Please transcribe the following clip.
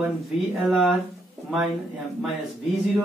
VLR minus V0।